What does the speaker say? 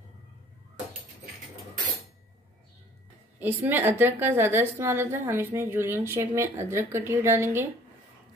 इसमें अदरक का ज़्यादा इस्तेमाल होता है, हम इसमें जूलियन शेप में अदरक कटी हुई डालेंगे।